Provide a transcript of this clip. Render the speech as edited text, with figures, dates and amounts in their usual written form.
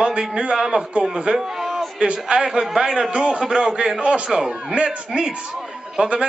Man die ik nu aan mag kondigen is eigenlijk bijna doorgebroken in Oslo. Net niet. Want de